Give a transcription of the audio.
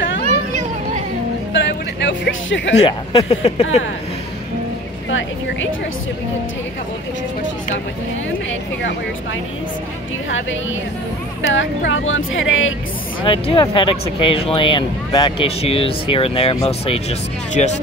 But I wouldn't know for sure. Yeah. But if you're interested, we could take a couple of pictures once she's done with him and figure out where your spine is. Do you have any back problems, headaches? I do have headaches occasionally and back issues here and there, mostly just